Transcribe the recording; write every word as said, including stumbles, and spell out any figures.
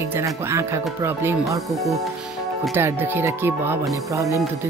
एकजनाको आँखाको प्रब्लम, अर्कोको खुट्टाहरू दुखेर के भयो भन्ने प्रब्लम, त्यो।